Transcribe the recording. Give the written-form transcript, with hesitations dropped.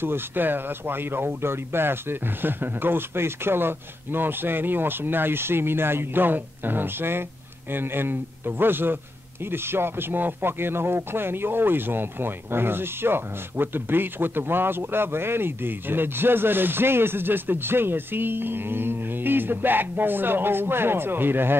To his style. That's why he the Ol Dirty Bastard. Ghostface Killah, you know what I'm saying? He on some now you see me, now you don't. You know what I'm saying? And the RZA, he the sharpest motherfucker in the whole clan. He always on point. Razor sharp. With the beats, with the rhymes, whatever. Any DJ. And the GZA, the genius, is just the genius. He's the backbone of the whole joint. He the head.